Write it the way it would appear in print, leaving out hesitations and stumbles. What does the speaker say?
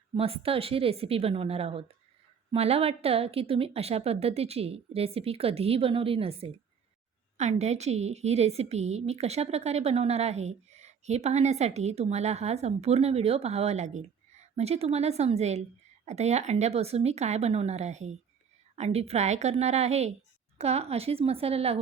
मस्त अशी रेसिपी बनवणार आहोत. मला वाटतं की तुम्ही अशा पद्धतीची रेसिपी कधीही बनवली नसेल. अंड्याची ही रेसिपी मी कशा प्रकारे बनवणार आहे हे पाहण्यासाठी तुम्हाला हा संपूर्ण व्हिडिओ पाहावा लागेल, म्हणजे तुम्हाला समजेल आता या अंड्यापासून मी काय बनवणार आहे. अंडी फ्राय करणार आहे का अशीच मसाला लागून.